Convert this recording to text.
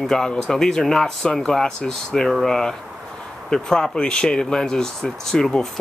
Goggles. Now these are not sunglasses. They're properly shaded lenses that's suitable